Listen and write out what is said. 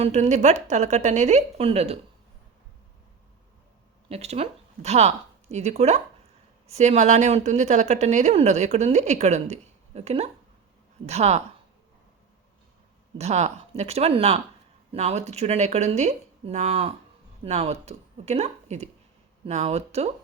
ఉంటుంది, బట్ తలకట్టు అనేది ఉండదు. నెక్స్ట్ వన్ ధ. ఇది కూడా సేమ్ అలానే ఉంటుంది, తలకట్టు అనేది ఉండదు. ఎక్కడుంది? ఇక్కడ ఉంది. ఓకేనా? ధ ధ. నెక్స్ట్ వన్ నా. నావత్తు చూడండి ఎక్కడుంది? నా, నావత్తు. ఓకేనా? ఇది నావత్తు.